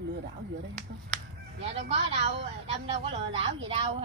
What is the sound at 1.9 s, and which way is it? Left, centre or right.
A woman's voice, centre.